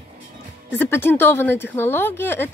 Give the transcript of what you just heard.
Запатентованная технология – это